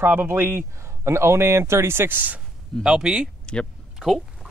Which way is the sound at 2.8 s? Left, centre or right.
Centre.